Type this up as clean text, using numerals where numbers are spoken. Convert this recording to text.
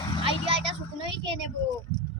Idea, এটা শুকনোই খেয়ে নেবো।